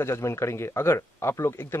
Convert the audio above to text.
Judgement करेंगे। अगर आप लोग एकदम।